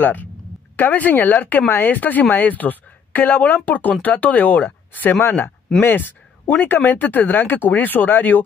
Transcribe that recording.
Cabe señalar que maestras y maestros que laboran por contrato de hora, semana, mes, únicamente tendrán que cubrir su horario.